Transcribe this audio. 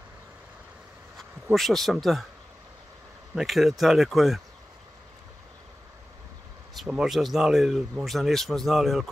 Pokušao sam da neke detalje koje smo možda znali ili možda nismo znali, ali